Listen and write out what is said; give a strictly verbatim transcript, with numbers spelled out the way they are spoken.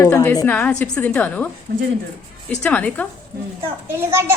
చేసిన చిప్స్ తింటావా నువ్వు? మంచిగా తింటాడు. ఇష్టమా నీకు? ఎల్లిగడ్డ.